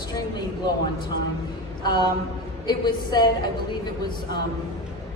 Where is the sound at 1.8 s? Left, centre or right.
Centre.